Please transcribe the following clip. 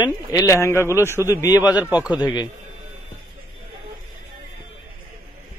এই লেহেঙ্গাগুলো শুধু বিয়ে বাজার পক্ষ থেকে।